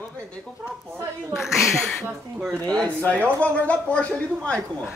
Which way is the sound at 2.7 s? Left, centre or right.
Left.